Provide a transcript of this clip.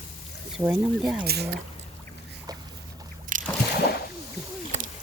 สวยน้ำยายเลย